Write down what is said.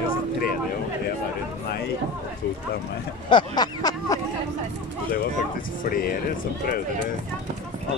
Og så 3D, og jeg bare nei, tok det av meg. Og det var faktisk flere som prøvde det.